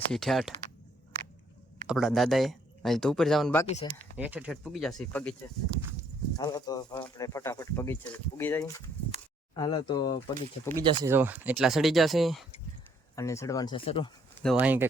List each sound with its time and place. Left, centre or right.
0.1 s speech: centre
1.9 s speech: centre
3.7 s speech: centre
4.2 s speech: centre
6.3 s speech: centre
10.8 s speech: centre
14.4 s speech: centre